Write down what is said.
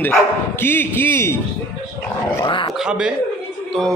কি কি খাবে তো।